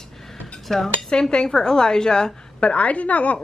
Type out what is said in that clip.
So same thing for Elijah, but I did not want